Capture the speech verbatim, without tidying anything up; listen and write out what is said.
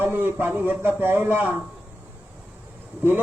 आली, पाणी घेतलं प्यायला गेले.